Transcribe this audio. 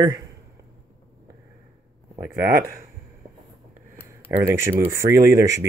Like that. Everything should move freely. There should be